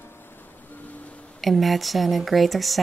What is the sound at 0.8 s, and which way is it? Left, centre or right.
Music, centre.